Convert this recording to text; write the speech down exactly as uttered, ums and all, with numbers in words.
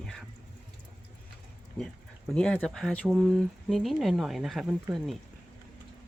นี่ครับ เนี่ยวันนี้อาจจะพาชมนิดๆหน่อยๆนะคะเพื่อนๆนี่